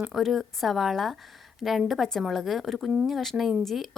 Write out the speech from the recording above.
ഒരു സവാള, 2 പച്ചമുളക്, ഒരു കുഞ്ഞു കഷ്ണം ഇഞ്ചി,